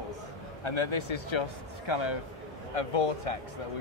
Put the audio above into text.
And that this is just kind of a vortex that we